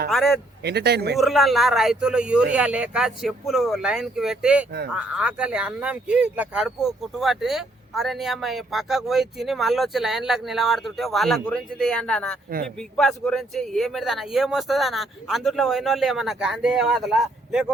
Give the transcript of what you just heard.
అరే ఎంటర్టైన్మెంట్. ఊర్లల్లా రైతులు యూరియా లేక చెప్పులు లైన్ కి పెట్టి ఆకలి అన్నంకి ఇట్లా కడుపు కుట్టుబట్టి అరే నీ అమ్మాయి పక్కకు పోయి తిని మళ్ళీ వచ్చి లైన్ లకు నిలబడుతుంటే వాళ్ళ గురించి తీయండి అన్న. ఈ బిగ్ బాస్ గురించి ఏమిటన్నా ఏమొస్తుందన్న? అందుట్లో పోయిన వాళ్ళు ఏమన్నా గాంధీవాదులా లేకపోతే?